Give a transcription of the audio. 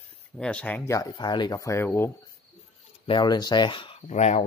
Nghĩa là sáng dậy pha ly cà phê uống, leo lên xe rao.